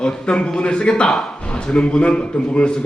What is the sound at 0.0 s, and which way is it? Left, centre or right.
A man's voice, left.